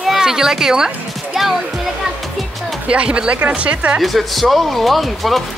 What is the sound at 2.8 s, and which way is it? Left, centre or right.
Speech, right.